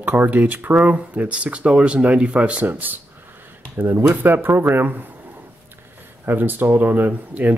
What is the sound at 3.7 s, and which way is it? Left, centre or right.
Speech, right.